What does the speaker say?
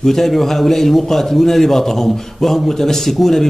يتابع هؤلاء المقاتلون رباطهم وهم متمسكون.